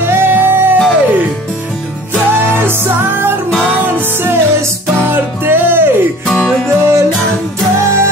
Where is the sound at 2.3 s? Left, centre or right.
Right.